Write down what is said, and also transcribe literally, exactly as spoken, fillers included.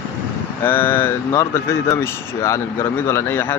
آه النهارده الفيديو ده مش عن الجراميد ولا عن اي حاجة.